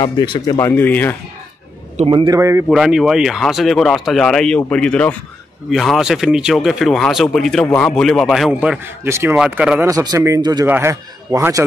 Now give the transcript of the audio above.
आप देख सकते हैं बांधी हुई हैं। तो मंदिर भाई अभी पूरा नहीं हुआ है। यहाँ से देखो रास्ता जा रहा है ये ऊपर की तरफ, यहाँ से फिर नीचे होके फिर वहाँ से ऊपर की तरफ, वहाँ भोले बाबा हैं ऊपर, जिसकी मैं बात कर रहा था ना, सबसे मेन जो जगह है वहाँ चल।